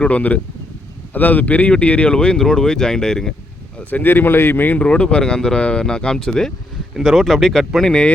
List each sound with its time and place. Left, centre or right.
0.0 s speech: left
3.9 s speech: left
4.8 s speech: centre